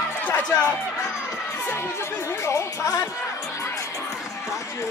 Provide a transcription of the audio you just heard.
Cha-cha! You've been here the whole time?